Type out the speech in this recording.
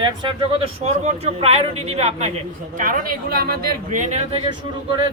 ব্যবসার জগতে সর্বোচ্চ প্রায়োরিটি দিবে আপনাকে, কারণ এগুলো আমাদের গ্রেনেল থেকে শুরু করে।